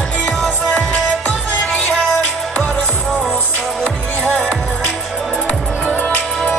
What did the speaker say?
गलियों से गुजरी है, बरसों सबरी है।